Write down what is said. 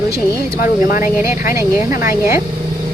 လို့ရှိရင်ကျမတို့မြန်မာနိုင်ငံနဲ့ထိုင်းနိုင်ငံနှစ်နိုင်ငံ။